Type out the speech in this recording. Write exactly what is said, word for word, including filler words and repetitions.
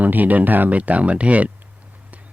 บางทีเดินทางไปต่างประเทศ